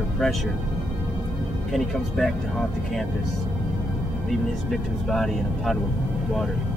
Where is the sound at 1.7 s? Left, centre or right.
Centre.